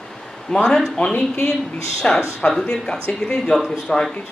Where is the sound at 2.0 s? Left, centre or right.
Left.